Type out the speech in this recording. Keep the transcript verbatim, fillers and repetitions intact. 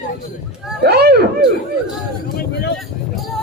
ఏయ్!